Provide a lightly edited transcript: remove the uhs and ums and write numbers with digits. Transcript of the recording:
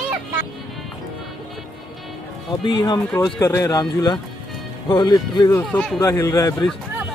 अभी हम क्रॉस कर रहे हैं रामझूला और लिटरली दोस्तों पूरा हिल रहा है ब्रिज।